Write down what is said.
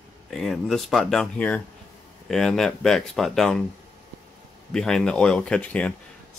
And this spot down here, and that back spot down behind the oil catch can.